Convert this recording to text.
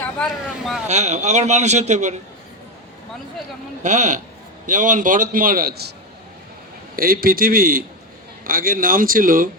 আবার হ্যাঁ, আবার মানুষ হতে পারে। মানুষের জন্ম। হ্যাঁ, যেমন ভরত মহারাজ, এই পৃথিবী আগে নাম ছিল।